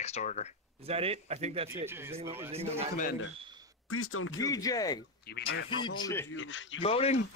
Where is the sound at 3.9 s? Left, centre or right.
Left.